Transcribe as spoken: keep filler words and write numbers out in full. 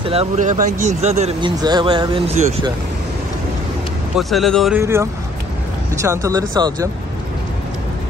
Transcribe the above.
Mesela buraya ben Ginza derim. Ginza'ya bayağı benziyor şu an. Otele doğru yürüyorum. Bir çantaları salacağım.